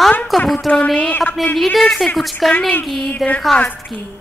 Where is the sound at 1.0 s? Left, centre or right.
Left.